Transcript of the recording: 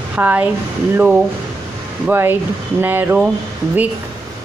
High, low, wide, narrow, weak.